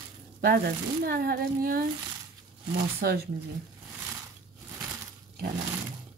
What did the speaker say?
بعد از این مرحله میایم ماساژ می‌دیم کلم.